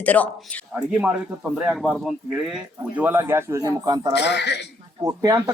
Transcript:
ಅಡಿಗೆ ಮಾಡ್ಲಿಕ್ಕೆ ತೊಂದರೆ ಆಗಬಾರ್ದು ಅಂತ ಹೇಳಿ ಉಜ್ವಲ ಗ್ಯಾಸ್ ಯೋಜನೆ ಮುಖಾಂತರ ಕೋಟ್ಯಾಂತರ.